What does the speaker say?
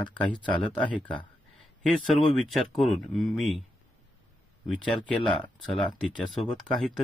काही चालत आहे का? हे सर्व विचार करून मी विचार केला, चला तिच्यासोबत काहीतरी.